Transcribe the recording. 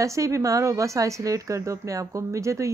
ऐसे ही बीमार हो, बस आइसोलेट कर दो अपने आप को। मुझे तो।